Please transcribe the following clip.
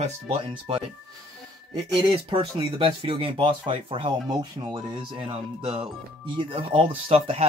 Press the buttons, but it is personally the best video game boss fight for how emotional it is, and all the stuff that